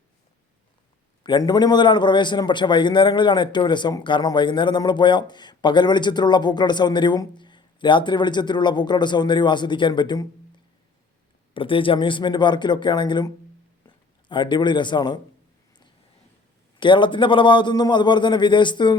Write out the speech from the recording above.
2 മണി മുതലാണ് പ്രവേശനം. പക്ഷേ വൈകുന്നേരങ്ങളിലാണ് ഏറ്റവും രസം. കാരണം വൈകുന്നേരം നമ്മൾ പോയാൽ പകൽ വെളിച്ചത്തിലുള്ള പൂക്കളുടെ സൗന്ദര്യവും രാത്രി വെളിച്ചത്തിലുള്ള പൂക്കളുടെ സൗന്ദര്യവും ആസ്വദിക്കാൻ പറ്റും. പ്രത്യേകിച്ച് അമ്യൂസ്മെൻറ്റ് പാർക്കിലൊക്കെ ആണെങ്കിലും അടിപൊളി രസമാണ്. കേരളത്തിന്റെ പല ഭാഗത്തുനിന്നും അതുപോലെ തന്നെ വിദേശത്തു.